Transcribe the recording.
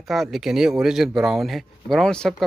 का, लेकिन ये ओरिजिनल ब्राउन है। ब्राउन सबका।